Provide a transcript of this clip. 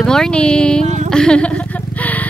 Good morning.